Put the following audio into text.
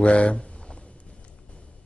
Where.